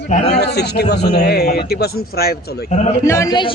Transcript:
मोमोज 60 पासून आहे, 80 पासून फ्राय चालू आहे. Non veg.